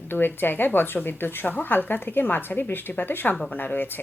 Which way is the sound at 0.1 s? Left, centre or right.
Left.